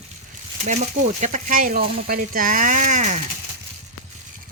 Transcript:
ใบมะกรูดกับตะไคร้รองลงไปเลยจ้า